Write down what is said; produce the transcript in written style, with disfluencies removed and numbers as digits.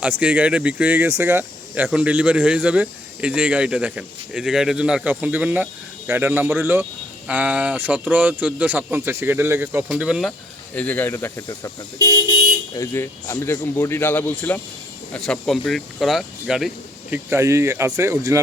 আজকে এই গাড়িটা বিক্রি হয়ে গেছে গা, এখন ডেলিভারি হয়ে যাবে। এই যে এই গাড়িটা দেখেন, এই যে গাড়িটার জন্য আর কেউ ফোন দিবেন না। গাড়িটার নাম্বার হলো 1714750। এই গাড়িটার লেগে কেউ ফোন দিবেন না। এই যে গাড়িটা দেখাইতেছে আপনাদের, এই যে আমি যেরকম বডি ডালা বলছিলাম, সব কমপ্লিট করা গাড়ি, ঠিক তাই আছে অরিজিনাল।